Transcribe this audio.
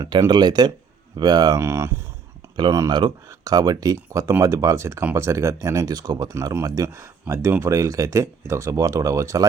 టెండర్లు అయితే పిలవనున్నారు. కాబట్టి కొత్త మద్య పాలసీ అయితే కంపల్సరీగా నిర్ణయం తీసుకోబోతున్నారు. మద్యం ప్రియులకైతే ఇది ఒక శుభవార్త కూడా అవ్వచ్చు.